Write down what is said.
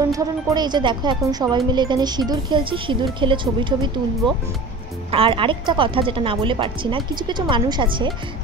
ধরন করে এই যে দেখো এখন সবাই মিলে এখানে সিঁদুর খেলছি, সিঁদুর খেলে ছবি টবি তুলবো। আর আরেকটা কথা যেটা না বলে পারছি না, কিছু কিছু মানুষ আছে।